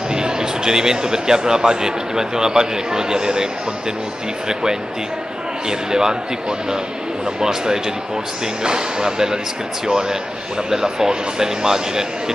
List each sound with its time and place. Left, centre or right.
0.1 s speech: centre
5.7 s speech: centre
7.3 s speech: centre